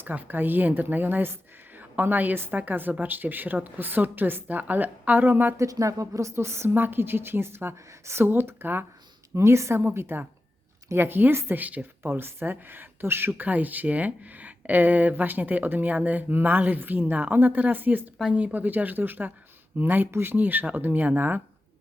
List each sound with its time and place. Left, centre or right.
0.0 s a woman's voice: right
5.5 s a woman's voice: right
9.3 s a woman's voice: right
13.3 s a woman's voice: right
20.1 s a woman's voice: right
20.3 s a woman's voice: right